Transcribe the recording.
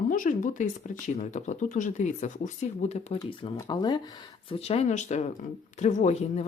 Можуть бути і з причиною. Тобто тут уже дивіться, у всіх буде по-різному. Але, звичайно ж, тривоги не